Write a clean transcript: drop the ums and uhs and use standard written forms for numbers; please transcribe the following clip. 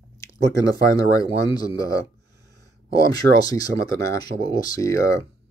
Looking to find the right ones, and well, I'm sure I'll see some at the National, but we'll see.